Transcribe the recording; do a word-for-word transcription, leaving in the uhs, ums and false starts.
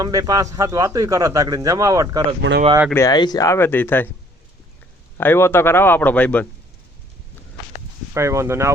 બે પાંચ સાત વાતુંય કરત આગળ, જમાવટ કરત, પણ હવે આગળ આવી આવે તે થાય. આવ્યો તો કરાવો આપણો ભાઈબંધ, કઈ વાંધો ના.